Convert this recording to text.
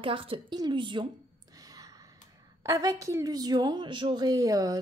Carte Illusion. Avec Illusion, j'aurai